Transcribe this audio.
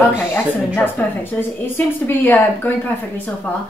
Okay, excellent. That's perfect. So it seems to be going perfectly so far.